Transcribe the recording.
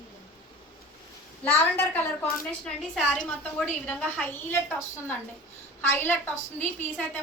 Lavender colour combination అండి. శారీ మొత్తం కూడా ఈ విధంగా హైలైట్ వస్తుందండి, హైలైట్ వస్తుంది. పీస్ అయితే.